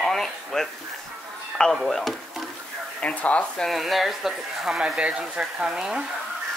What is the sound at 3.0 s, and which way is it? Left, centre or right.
Speech, left.